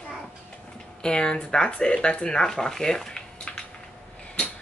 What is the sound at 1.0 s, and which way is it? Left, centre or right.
Speech, centre.